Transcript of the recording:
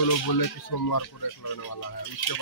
लोग बोले कि सोमवार को रेक लगने वाला है। उसके।